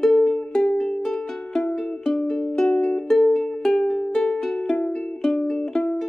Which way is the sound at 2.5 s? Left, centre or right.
Centre.